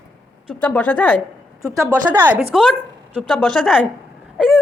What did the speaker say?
চুপচাপ বসা যায়? চুপচাপ বসা যায় বিস্কুট? চুপচাপ বসা যায়? এই।